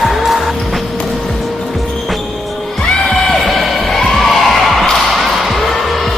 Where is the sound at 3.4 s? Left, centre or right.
Centre.